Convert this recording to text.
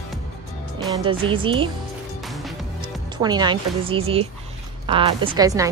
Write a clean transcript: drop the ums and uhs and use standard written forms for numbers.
And a ZZ, 29 for the ZZ. This guy's 9.